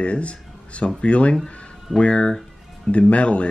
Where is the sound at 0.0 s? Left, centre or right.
Left.